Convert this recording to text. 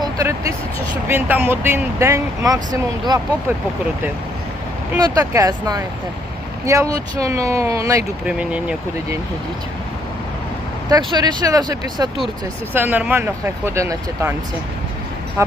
1500, щоб він там один день, максимум два попи покрутив. Ну таке, знаєте. Я лучше, ну, найду применение, куди деньги діть. Так що вирішила вже після Турції, якщо все нормально, хай ходить на ті танці. А